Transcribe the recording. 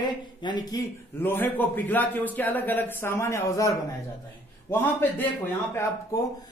यानी कि लोहे को पिघला के उसके अलग अलग सामान या औजार बनाया जाता है। वहां पे देखो, यहाँ पे आपको।